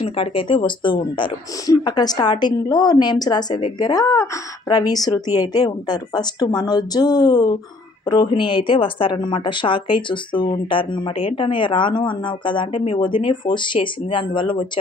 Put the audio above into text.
కాడికి అయితే వస్తూ ఉంటారు. అక్కడ స్టార్టింగ్లో నేమ్స్ రాసే దగ్గర రవి, శృతి అయితే ఉంటారు. ఫస్ట్ మనోజ్, రోహిణి అయితే వస్తారనమాట. షాక్ అయి చూస్తూ ఉంటారనమాట. ఏంటనే రాను అన్నావు కదా అంటే మీ వదినే ఫోర్స్ చేసింది అందువల్ల వచ్చాను.